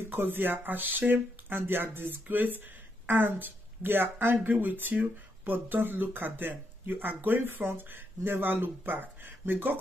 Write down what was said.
Because they are ashamed and they are disgraced and they are angry with you, but don't look at them. You are going front, never look back. May God.